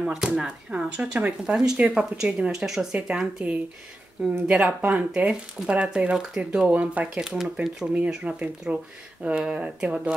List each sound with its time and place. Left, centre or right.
0.0 s speech: centre
4.5 s speech: right
6.7 s speech: right
7.2 s speech: centre
7.8 s speech: right